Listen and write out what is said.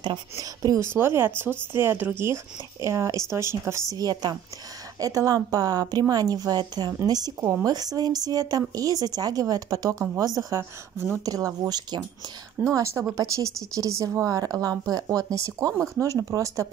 при условии отсутствия других источников света. Эта лампа приманивает насекомых своим светом и затягивает потоком воздуха внутрь ловушки. Ну а чтобы почистить резервуар лампы от насекомых, нужно просто